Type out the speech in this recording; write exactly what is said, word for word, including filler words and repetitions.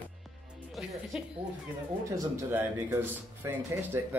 Here it's Altogether Autism today because fantastic.